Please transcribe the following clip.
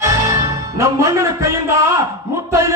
ನಮ್ಮಣ್ಣನ ಕೈಯಿಂದ ಮುತ್ತೈದೆ.